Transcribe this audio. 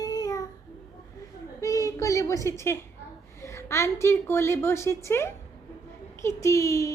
কোলে বসেছে, আন্টির কোলে বসেছে কিটি।